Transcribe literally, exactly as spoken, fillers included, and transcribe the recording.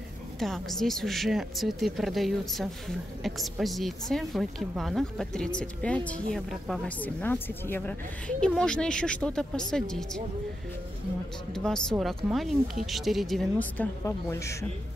Так, здесь уже цветы продаются в экспозиции, в икебанах по тридцать пять евро, по восемнадцать евро. И можно еще что-то посадить. Вот, два сорок маленькие, четыре девяносто побольше.